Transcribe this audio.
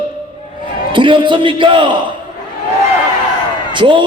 두렵습니까? 좋은.